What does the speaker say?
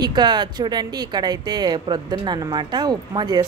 ఇక చూడండి, ఇక్కడైతే ప్రొద్దున్న అనమాట ఉప్మా.